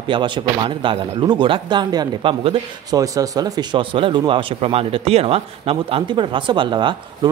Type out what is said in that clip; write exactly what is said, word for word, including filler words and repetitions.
අපි අවශ්‍ය ප්‍රමාණයට දාගන්නවා. ලුණු ගොඩක් දාන්න යන්න එපා. මොකද සෝයි සෝස් වල, ෆිෂ් සෝස් වල ලුණු අවශ්‍ය ප්‍රමාණයට තියෙනවා. නමුත් අන්තිමට රස බලලා ලුණු.